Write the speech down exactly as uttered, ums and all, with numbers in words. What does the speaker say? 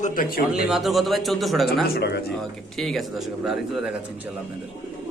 Only মাত্র কত ভাই? চোদ্দশো টাকা না? চোদ্দশো টাকা, জি। ওকে, ঠিক আছে দর্শক, আমরা আরেক জোড়া দেখাচ্ছি ইনশাআল্লাহ আপনাদের।